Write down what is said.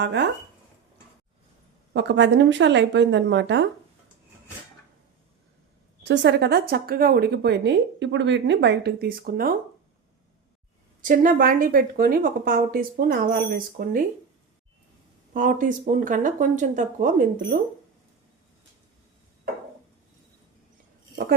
బాగా ఒక 10 నిమిషాలు అయిపోయిందనమాట. చూసారు కదా, చక్కగా ఉడికిపోయినాయి. ఇప్పుడు వీటిని బయటకు తీసుకుందాం. చిన్న బాండీ పెట్టుకొని ఒక పావు టీ స్పూన్ ఆవాలు వేసుకోండి. పావు టీ స్పూన్ కన్నా కొంచెం తక్కువ మెంతులు, ఒక